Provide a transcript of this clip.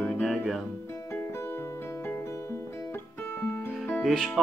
Szőnyegen. És